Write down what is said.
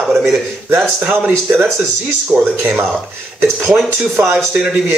But I mean, that's how many. That's the Z-score that came out. It's 0.25 standard deviation.